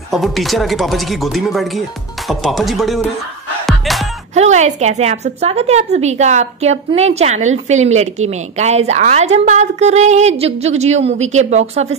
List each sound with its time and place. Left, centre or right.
0.1 s speech: centre
3.6 s music: centre
4.4 s a woman's voice: right